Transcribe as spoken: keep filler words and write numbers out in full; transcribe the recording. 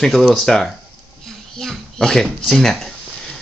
Twinkle Little Star. Yeah, yeah. Okay, sing that.